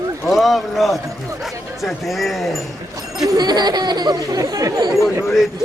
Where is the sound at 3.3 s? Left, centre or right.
Right.